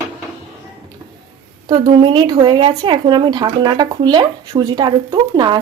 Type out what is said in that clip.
তো 2 মিনিট হয়ে গেছে, এখন আমি ঢাকনাটা খুলে সুজিটা আর একটু।